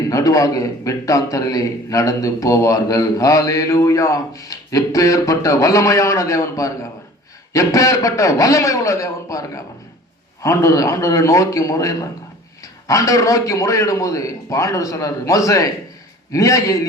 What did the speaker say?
நடுவாக வெட்டாந்தரையிலே நடந்து போவார்கள். ஹல்லேலூயா. எப்பேற்பட்ட வல்லமையான தேவன் பாருங்க அவர். எப்பேற்பட்ட வல்லமை உள்ள தேவன் பாருங்க அவர். ஆண்டவரை நோக்கி முறையிடுறாங்க. ஆண்டவர் நோக்கி முறையிடும் போது ஆண்டவர் சொல்றாரு, மோசே, நீ